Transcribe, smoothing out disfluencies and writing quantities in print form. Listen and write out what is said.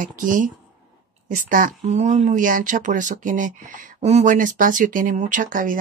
Aquí está muy muy ancha, por eso tiene un buen espacio, tiene mucha cavidad.